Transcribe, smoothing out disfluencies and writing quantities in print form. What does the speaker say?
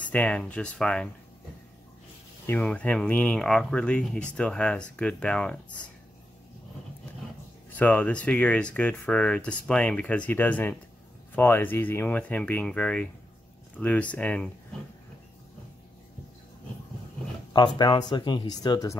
Stand just fine. Even with him leaning awkwardly, he still has good balance. So this figure is good for displaying because he doesn't fall as easy, even with him being very loose and off balance looking, he still does